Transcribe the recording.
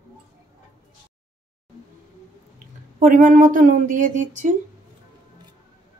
পরিমাণ মতো নুন দিয়ে দিচ্ছি।